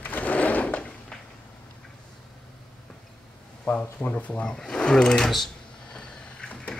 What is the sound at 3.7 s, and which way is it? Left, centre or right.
Speech, left.